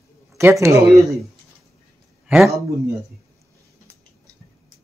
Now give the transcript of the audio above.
ક્યાંથી લઈ આવ્યો? હે? આબુનિયાથી.